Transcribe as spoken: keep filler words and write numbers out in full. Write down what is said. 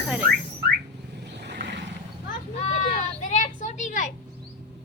ખરે. બ્રેક સોટી ગઈ.